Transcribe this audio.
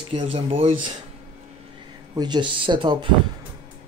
Girls and boys, we just set up.